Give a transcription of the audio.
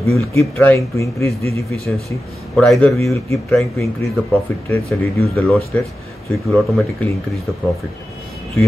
We will keep trying to increase this efficiency, or either we will keep trying to increase the profit rates and reduce the loss rates, so it will automatically increase the profit. So you